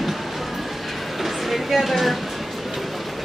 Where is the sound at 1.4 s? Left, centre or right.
Centre.